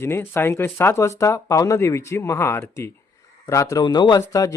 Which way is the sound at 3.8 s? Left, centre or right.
Left.